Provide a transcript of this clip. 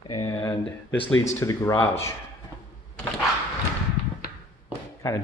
And this leads to the garage. Kind of